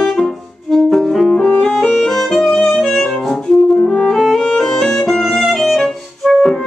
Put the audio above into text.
(no speech)